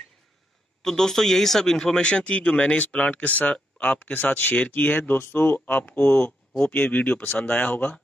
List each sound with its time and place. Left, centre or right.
0.8 s speech: centre; by 7.9 s left